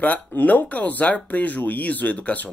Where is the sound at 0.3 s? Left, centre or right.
Left.